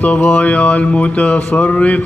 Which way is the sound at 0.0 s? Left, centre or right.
Left.